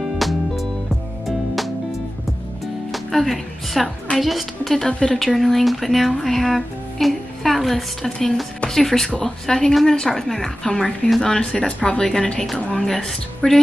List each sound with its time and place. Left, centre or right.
0.2 s music: centre
4.2 s speech: centre
4.8 s a woman's voice: centre
11.5 s a woman's voice: left; by 13.6 s centre